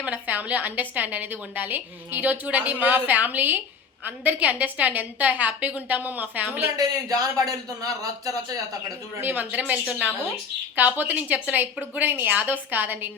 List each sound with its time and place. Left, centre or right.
0.0 s a woman's voice: right
6.7 s speech: right
9.2 s a woman's voice: right